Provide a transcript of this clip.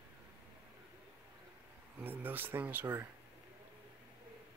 And those things were.